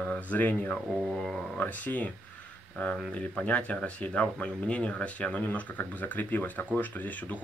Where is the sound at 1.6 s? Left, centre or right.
Left.